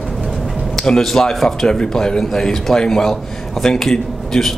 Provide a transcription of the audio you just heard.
And there's life after every player, isn't there? He's playing well. I think he just